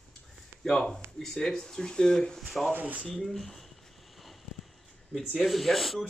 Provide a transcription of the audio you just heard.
Ja, ich selbst züchte Schafe und Ziegen mit sehr viel Herzblut.